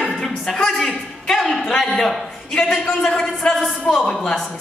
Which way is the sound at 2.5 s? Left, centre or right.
Centre.